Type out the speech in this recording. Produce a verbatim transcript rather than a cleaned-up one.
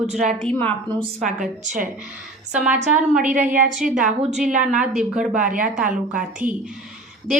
ગુજરાતીમાં આપનું સ્વાગત છે. સમાચાર મળી રહ્યા છે દાહોદ જિલ્લાના દેવગઢ બારિયા તાલુકાથી.